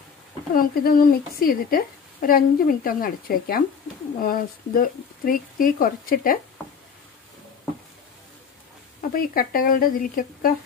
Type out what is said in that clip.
അപ്പോൾ നമുക്കിതൊന്ന് മിക്സ് ചെയ്തിട്ട് ഒരു 5 മിനിറ്റ് ഒന്ന് അടച്ചു വയ്ക്കാം. ഇത് തീ കുറച്ചിട്ട്. അപ്പോൾ ഈ കട്ടകളുടെ ഇതിലേക്കൊക്കെ